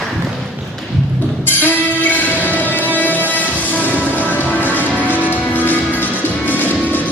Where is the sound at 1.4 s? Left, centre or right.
Left.